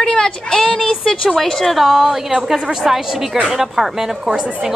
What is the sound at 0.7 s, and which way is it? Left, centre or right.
A woman's voice, centre.